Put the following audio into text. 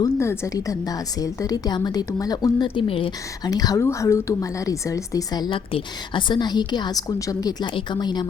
जरी धंदा असेल तरी त्यामध्ये तुम्हाला उन्नती मिळेल आणि हळूहळू तुम्हाला रिझल्ट्स दिसायला लागतील. असं नाही की आज कुंचम घेतला, एका महिन्यामध्ये.